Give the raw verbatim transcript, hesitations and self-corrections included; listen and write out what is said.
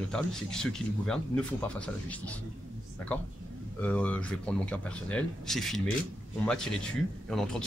Notable, c'est que ceux qui nous gouvernent ne font pas face à la justice. D'accord ? euh, Je vais prendre mon cas personnel, c'est filmé, on m'a tiré dessus, et on est en train de